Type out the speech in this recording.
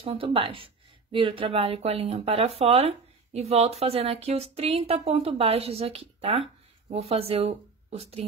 Ponto baixo. Viro o trabalho com a linha para fora e volto fazendo aqui os 30 pontos baixos aqui, tá? Vou fazer os 30.